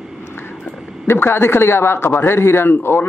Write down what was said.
Dhibka adi kaligaabaa qaba, reer Hiiraan oo.